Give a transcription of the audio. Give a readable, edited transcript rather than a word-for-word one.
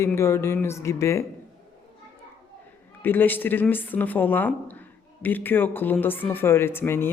Gördüğünüz gibi birleştirilmiş sınıf olan bir köy okulunda sınıf öğretmeniyim.